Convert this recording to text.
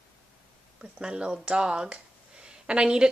With my little dog. And I need it